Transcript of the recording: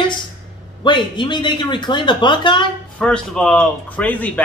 Wait, you mean they can reclaim the Bankai? First of all, crazy.